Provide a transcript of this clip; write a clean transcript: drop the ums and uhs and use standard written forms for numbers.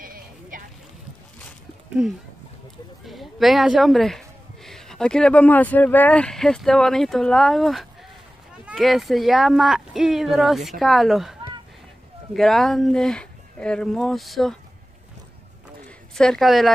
Venga, hombre. Aquí les vamos a hacer ver este bonito lago que se llama Hidroscalo. Grande, hermoso. Cerca de la